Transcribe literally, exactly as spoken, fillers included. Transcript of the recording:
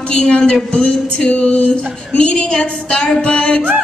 On their Bluetooth, meeting at Starbucks.